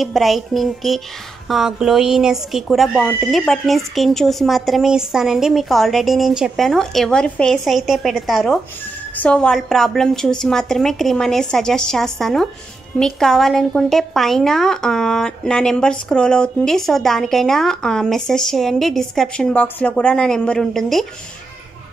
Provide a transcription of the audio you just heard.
బ్రైట్నింగ్కి, గ్లోయినెస్కి కూడా బాగుంటుంది. బట్ నేను స్కిన్ చూసి మాత్రమే ఇస్తానండి. మీకు ఆల్రెడీ నేను చెప్పాను, ఎవరు ఫేస్ అయితే పెడతారో సో వాళ్ళ ప్రాబ్లం చూసి మాత్రమే క్రీమ్ అనేది సజెస్ట్ చేస్తాను. మీకు కావాలనుకుంటే పైన నా నెంబర్ స్క్రోల్ అవుతుంది, సో దానికైనా మెసేజ్ చేయండి. డిస్క్రిప్షన్ బాక్స్లో కూడా నా నెంబర్ ఉంటుంది.